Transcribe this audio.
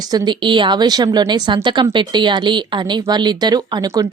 ఈ ఆవేశంలోనే సంతకం పెట్టేయాలి అని వాళ్ళిద్దరూ అనుకుంటారు.